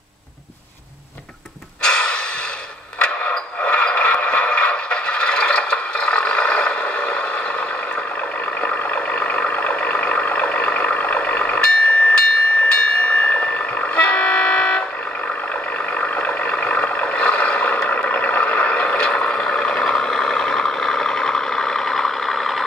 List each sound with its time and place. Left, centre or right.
1.8 s snort: left
3.0 s a sound: left
8.5 s vehicle: left
15.9 s vehicle: left; by 22.7 s centre